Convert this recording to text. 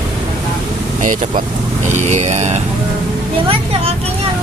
Ayo cepat. Iya. Gimana kakinya?